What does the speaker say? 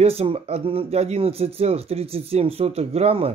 Весом 11,37 грамма.